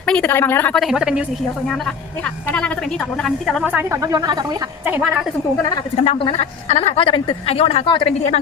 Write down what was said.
ไม่มีตึกอะไรบังแล้วนะคะก็จะเห็นว่าจะเป็นวิวสีเขียวสวยงามนะคะนี่ค่ะและด้านล่างก็จะเป็นที่จอดรถนะคะมีที่จอดรถมอเตอร์ไซค์ที่จอดรถยนต์นะคะจอดตรงนี้ค่ะจะเห็นว่านะคะตึกสูงๆตรงนั้นนะคะตึกสีดำๆตรงนั้นนะคะอันนั้นค่ะก็จะเป็นตึกไอเดียนะคะก็จะเป็น BTS บาง